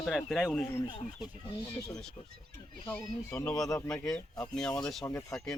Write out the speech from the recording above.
প্রায় 19 19 19 করছে। 19 19 করছে। ধন্যবাদ আপনাকে, আপনি আমাদের সঙ্গে থাকেন।